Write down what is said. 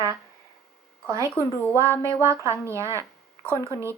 ขอให้คุณรู้ว่าไม่ว่าครั้งนี้คนคนนี้